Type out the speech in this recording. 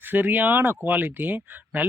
சரியான குவாலிட்டி.